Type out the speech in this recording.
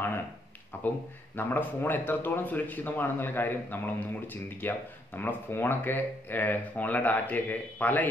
അപ്പം നമ്മുടെ ഫോൺ എത്രത്തോളം സുരക്ഷിതമാണെന്നുള്ള കാര്യം നമ്മളൊന്നും കൂടി ചിന്തിക്കുക. നമ്മുടെ ഫോണിലെ ഡാറ്റയൊക്കെ പല